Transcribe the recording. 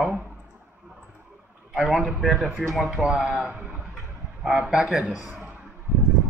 I want to create a few more packages.